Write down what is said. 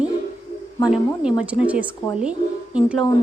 మనము నిమజ్జనం చేసుకోవాలి. ఇంట్లో.